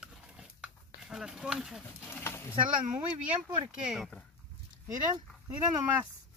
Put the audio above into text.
A las conchas. Pisarlas muy bien porque miren, miren nomás.